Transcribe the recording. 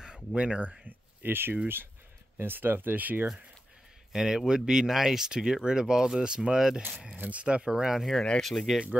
Winter issues and stuff this year. And it would be nice to get rid of all this mud and stuff around here and actually get